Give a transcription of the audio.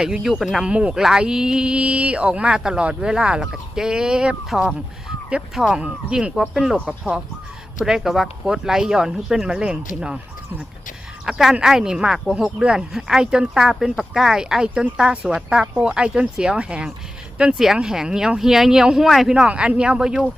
อยู่ๆก็น้ำมูกไหล ออกมาตลอดเวลาแล้วก็เจ็บท้อง เจ็บท้องยิ่งกว่าเป็นโรคกระเพาะ ผู้ใดก็ว่ากรดไหลย้อนหรือเป็นมะเร็งพี่น้อง อาการไอนี่มากกว่า6 เดือน ไอจนตาเป็นประกาย ไอจนตาสวดตาโป ไอจนเสียวแหงจนเสียงแหงเหี่ยวเหียเหี่ยวห้วยพี่น้องอันเหี่ยวบ่อยู่